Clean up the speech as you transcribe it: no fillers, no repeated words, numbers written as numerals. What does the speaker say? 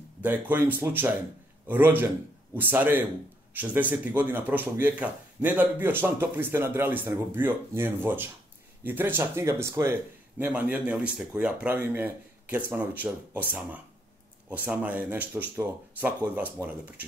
Da je kojim slučajem rođen u Sarajevu 60. godina prošlog vijeka, ne da bi bio član top liste nadrealista, nego bi bio njen vođa. I treća knjiga bez koje nema nijedne liste koju ja pravim je Kecmanovićev Osama. Osama je nešto što svako od vas mora da pročita.